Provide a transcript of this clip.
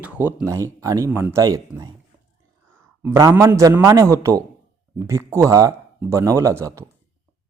होत नाही आणि म्हणता येत नाही. ब्राह्मण जन्माने होतो, भिक्खू हा बनवला जातो.